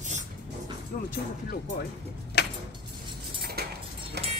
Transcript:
이거는 청소 필요 없고.